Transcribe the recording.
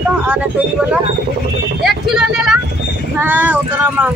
आना तो ई वाला 1 किलो लेला। ना उतना।